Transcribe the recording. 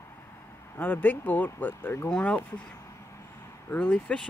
Not a big boat, but they're going out for early fishing.